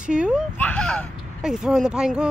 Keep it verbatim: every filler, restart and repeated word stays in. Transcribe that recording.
Two? Are you throwing the pine cone?